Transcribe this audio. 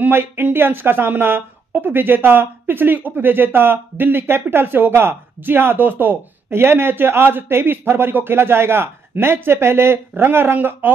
Mumbai Indians का सामना उपविजेता पिछली उपविजेता दिल्ली कैपिटल से होगा। जी हां दोस्तों, यह मैच आज 23 फरवरी को खेला जाएगा। मैच से पहले रंगारंग।